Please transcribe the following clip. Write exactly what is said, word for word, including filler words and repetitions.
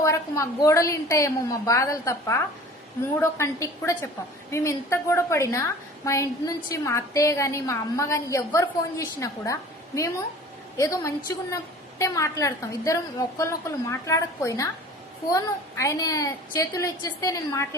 వరకు మా గోడలు వింటాయేమో మా బాధలు తప్ప మూడో కంటికి కూడా చెప్పాం. మేము ఎంత గొడవ పడినా మా ఇంటి నుంచి మా అత్తయ్య కానీ మా అమ్మ కానీ ఎవ్వరు ఫోన్ చేసినా కూడా మేము ఏదో మంచిగున్నట్టే మాట్లాడతాం. ఇద్దరం ఒకరినొకరు మాట్లాడకపోయినా ఫోన్ ఆయన చేతిలో ఇచ్చేస్తే నేను మాట్లాడ.